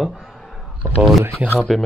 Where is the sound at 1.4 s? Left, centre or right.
Right.